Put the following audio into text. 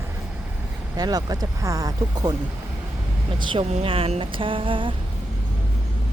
แล้วเราก็จะพาทุกคน มาชมงานนะคะ